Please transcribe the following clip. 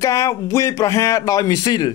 ការវាយប្រហារដោយមីស៊ីល។